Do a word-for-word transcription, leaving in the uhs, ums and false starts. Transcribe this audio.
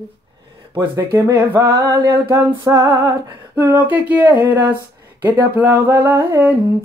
Pues de qué me vale alcanzar lo que quieras, que te aplauda la gente.